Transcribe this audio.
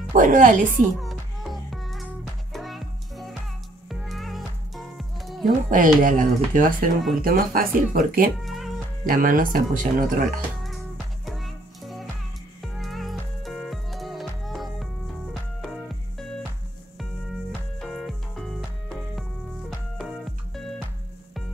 Bueno, dale, sí. Y vamos con el de al lado, que te va a ser un poquito más fácil porque la mano se apoya en otro lado.